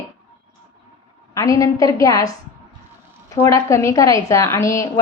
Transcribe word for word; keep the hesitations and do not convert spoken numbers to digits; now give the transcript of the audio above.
आणि नंतर गॅस थोडा कमी करायचा आणि.